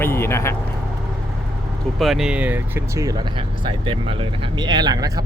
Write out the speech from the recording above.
ไม่หยีนะฮะ ทูเปอร์นี่ขึ้นชื่ออยู่แล้วนะฮะ ใส่เต็มมาเลยนะฮะ มีแอร์หลังนะครับ